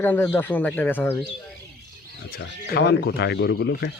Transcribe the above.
10-15 লাখ টাকা বেচা হবে। আচ্ছা, খাওয়ান কোথায় গরুগুলোকে?